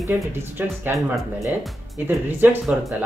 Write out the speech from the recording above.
Detailed digital scan ಮಾಡಿದ್ಮೇಲೆ ಇದ್ರ results ಬರುತ್ತಲ್ಲ.